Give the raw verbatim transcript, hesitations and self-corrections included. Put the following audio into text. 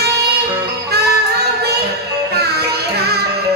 Ta quyết tài ba.